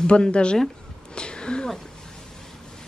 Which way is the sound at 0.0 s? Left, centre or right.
Left.